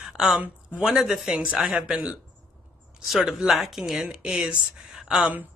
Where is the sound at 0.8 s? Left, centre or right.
Centre.